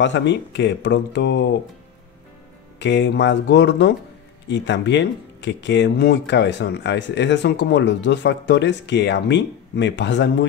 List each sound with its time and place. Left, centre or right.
0.0 s speech: left
2.8 s speech: left